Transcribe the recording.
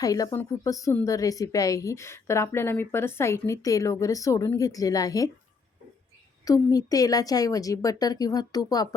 खायला पण खूपच सुंदर रेसिपी आहे ही. तर आपल्याला मी परत साईडनी तेल वगैरे सोडून घेतलेलं आहे. तुम्ही तेलाच्या ऐवजी बटर किंवा तूप वापर.